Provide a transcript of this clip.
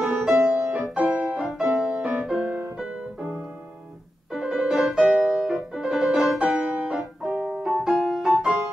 (no speech)